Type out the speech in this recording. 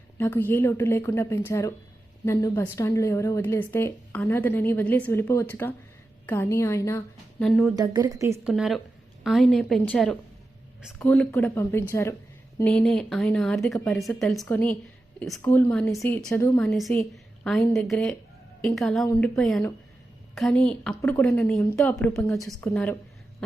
నాకు ఏ లోటు లేకుండా పెంచారు. నన్ను బస్టాండ్లో ఎవరో వదిలేస్తే అనాథనని వదిలేసి వెళ్ళిపోవచ్చుగా, కానీ ఆయన నన్ను దగ్గరకు తీసుకున్నారు. ఆయనే పెంచారు, స్కూల్కి కూడా పంపించారు. నేనే ఆయన ఆర్థిక పరిస్థితి తెలుసుకొని స్కూల్ మానేసి, చదువు మానేసి ఆయన దగ్గరే ఇంకా అలా ఉండిపోయాను. కానీ అప్పుడు కూడా నన్ను ఎంతో అపురూపంగా చూసుకున్నారు.